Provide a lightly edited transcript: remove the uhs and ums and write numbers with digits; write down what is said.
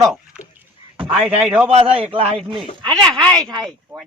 Height height હો પાછા, એકલા હાઈટ નહીં. અરે હાઈટ હાઈટ.